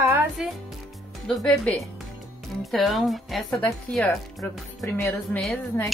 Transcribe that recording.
Fase do bebê. Então, essa daqui, ó, para os primeiros meses, né?